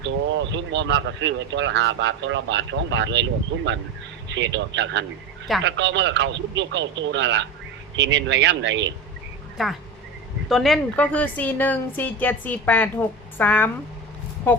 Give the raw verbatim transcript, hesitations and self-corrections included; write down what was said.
ตัวซุ้มบ่มาก็ซื้อไว้ตัวละห้าบาทตัวละบาทสองบาทเลยโลดซุ้มมันเศษออกจากหัน จ้ะ แต่ก็มันก็เข้าซุ้มอยู่เก้าตัวนั่นล่ะที่เน้นไว้ย่ำใด จ้ะ ตัวเน้นก็คือ สี่ หนึ่ง สี่ เจ็ด สี่ แปด หก สาม หก